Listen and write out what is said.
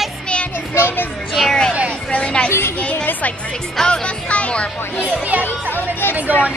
Nice man. His name is Jared. He's really nice. He gave us like 6,000 more points. We have to gonna go on.